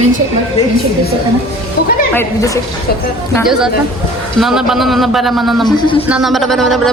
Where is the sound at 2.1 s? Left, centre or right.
Centre.